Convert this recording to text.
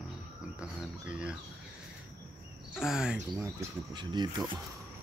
Puntahan kaya ay kumapit na po siya dito.